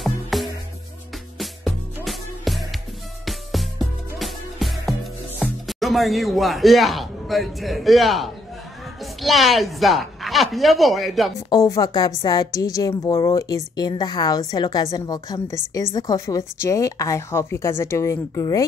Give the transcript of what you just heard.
Noma ngiyi-one. Yeah. Bayithenga. Yeah. Slicer. Yebo wena. Over Kabza, DJ Mboro is in the house. Hello guys and welcome. This is The Coffee with Jay. I hope you guys are doing great.